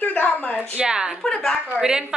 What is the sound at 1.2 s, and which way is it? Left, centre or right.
Speech, centre.